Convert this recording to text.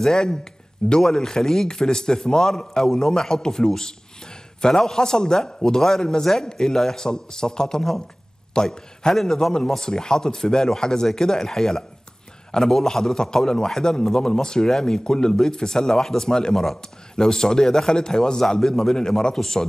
مزاج دول الخليج في الاستثمار أو ان هم يحطوا فلوس. فلو حصل ده واتغير المزاج، إيه اللي هيحصل؟ الصفقة تنهار. طيب هل النظام المصري حاطط في باله حاجة زي كده؟ الحقيقة لا. أنا بقول لحضرتك قولا واحدا، النظام المصري رامي كل البيض في سله واحدة اسمها الإمارات. لو السعودية دخلت هيوزع البيض ما بين الإمارات والسعودية.